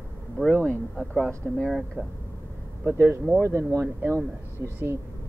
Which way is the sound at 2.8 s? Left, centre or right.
Right.